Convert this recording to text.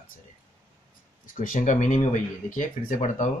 Answer है। इस question का मीनिंग भी वही है। देखिए फिर से पढ़ता हूँ।